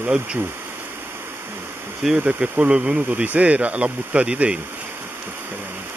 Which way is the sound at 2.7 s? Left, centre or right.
Right.